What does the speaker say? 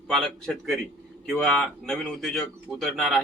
पालक शेतकरी किंवा नवीन उद्योजक उतरणार आहे.